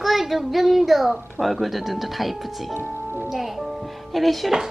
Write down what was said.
얼굴도 눈도. 얼굴도 눈도 다 예쁘지? 네. 해리.